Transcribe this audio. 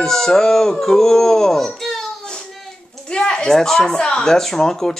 So cool. That is awesome. That's from Uncle.